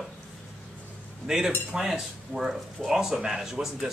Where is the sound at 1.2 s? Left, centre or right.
Centre.